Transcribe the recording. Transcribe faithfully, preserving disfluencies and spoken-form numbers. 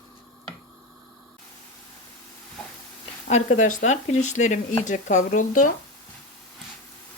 Arkadaşlar, pirinçlerim iyice kavruldu.